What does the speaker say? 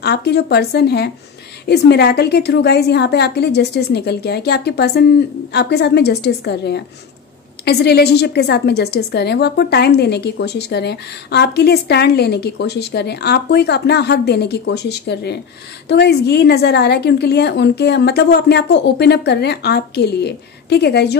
आपके जो पर्सन है इस मिरेकल के थ्रू गाइज यहाँ पे आपके लिए जस्टिस निकल के आया कि आपके पर्सन आपके साथ में जस्टिस कर रहे हैं, इस रिलेशनशिप के साथ में जस्टिस कर रहे हैं, वो आपको टाइम देने की कोशिश कर रहे हैं, आपके लिए स्टैंड लेने की कोशिश कर रहे हैं, आपको एक अपना हक देने की कोशिश कर रहे हैं। तो गाइज ये नजर आ रहा है कि उनके लिए उनके मतलब वो अपने आप को ओपन अप कर रहे हैं आपके लिए, ठीक है गाइज। जो